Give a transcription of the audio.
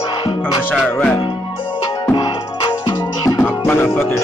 From the Chiraq. I'm from the fucking.